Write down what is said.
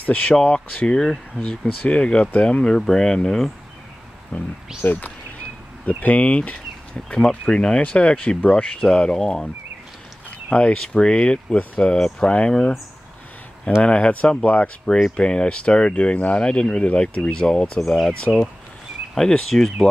The shocks here, as you can see, I got them. They're brand new. And I said the paint, it come up pretty nice. I actually brushed that on. I sprayed it with primer, and then I had some black spray paint. I started doing that, and I didn't really like the results of that, so I just used